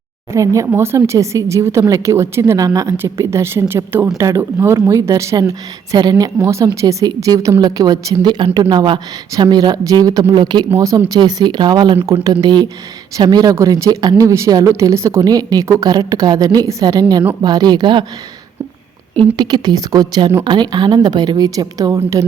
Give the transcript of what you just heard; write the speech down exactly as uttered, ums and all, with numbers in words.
శరణ్య మోసం చేసి జీవితంలోకి వచ్చింది నాన్న అని చెప్పి దర్శన్ చెప్తూ ఉంటాడు. నోర్ముయ్ దర్శన్, శరణ్య మోసం చేసి జీవితంలోకి వచ్చింది అంటున్నావా? షమీరా జీవితంలోకి మోసం చేసి రావాలనుకుంటుంది. షమీరా గురించి అన్ని విషయాలు తెలుసుకుని నీకు కరెక్ట్ కాదని శరణ్యను భార్యగా ఇంటికి తీసుకొచ్చాను అని ఆనంద భైరవి చెప్తూ ఉంటుంది.